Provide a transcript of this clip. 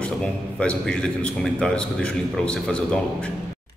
tá bom? Faz um pedido aqui nos comentários que eu deixo o link para você fazer o download.